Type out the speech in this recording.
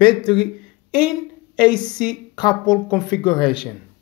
battery in AC coupled configuration.